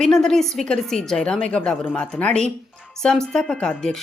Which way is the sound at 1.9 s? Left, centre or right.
Left.